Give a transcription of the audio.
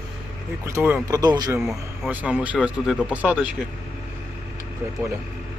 І культивуємо, продовжуємо. Ось нам лишилось туди до посадочки. Край поля.